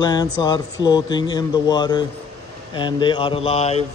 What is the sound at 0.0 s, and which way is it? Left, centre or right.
Speech, centre.